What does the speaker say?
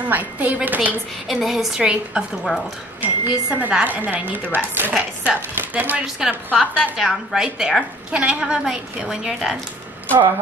My favorite things in the history of the world. Okay, use some of that and then I need the rest. Okay, so then we're just gonna plop that down right there. Can I have a bite too when you're done? Oh,